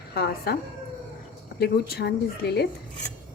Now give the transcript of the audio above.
हा असा आपले गहू छान भिजलेले आहेत.